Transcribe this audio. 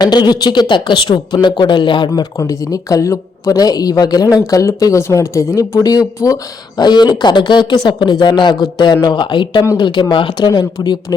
ಅಂದರೆ ರುಚಿಗೆ ತಕ್ಕಷ್ಟು ಉಪ್ಪನ್ನು ಕೂಡ ಅಲ್ಲಿ ಆ್ಯಡ್ ಮಾಡ್ಕೊಂಡಿದ್ದೀನಿ. ಕಲ್ಲುಪ್ಪನೇ ಇವಾಗೆಲ್ಲ ನಾನು ಕಲ್ಲುಪ್ಪು ಯೂಸ್ ಮಾಡ್ತಾಯಿದ್ದೀನಿ. ಪುಡಿ ಉಪ್ಪು ಏನು ಕರಗೋಕ್ಕೆ ಸ್ವಲ್ಪ ನಿಧಾನ ಆಗುತ್ತೆ ಅನ್ನೋ ಐಟಮ್ಗಳಿಗೆ ಮಾತ್ರ ನಾನು ಪುಡಿ ಉಪ್ಪನ್ನ.